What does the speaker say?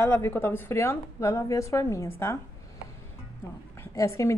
Ela viu que eu tava esfriando, lá lavei as forminhas, tá? Ó, essa quem me